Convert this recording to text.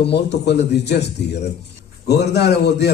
Molto quella di gestire. Governare vuol dire